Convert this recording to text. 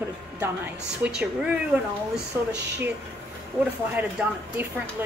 Could have done a switcheroo and all this sort of shit. What if I had done it differently?